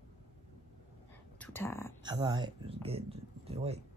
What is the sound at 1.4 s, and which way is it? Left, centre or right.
Speech, centre.